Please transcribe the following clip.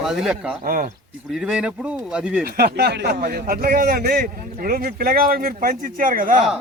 అది లెక్క. ఇప్పుడు ఇది పోయినప్పుడు అది వేరు. అట్లా కాదండి, ఇప్పుడు మీ పిల్లగాళ్ళకి మీరు పంచి ఇచ్చారు కదా.